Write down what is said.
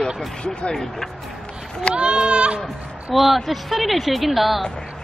약간 귀종 타임인데. 와, 진짜 스릴을 즐긴다.